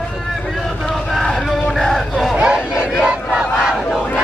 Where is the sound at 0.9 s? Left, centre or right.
Centre.